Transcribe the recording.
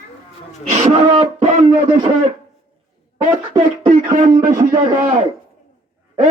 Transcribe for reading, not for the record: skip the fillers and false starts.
সারা বাংলাদেশের প্রত্যেকটি কম বেশি জায়গায়।